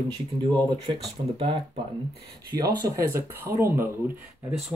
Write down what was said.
And she can do all the tricks from the back button. She also has a cuddle mode. Now this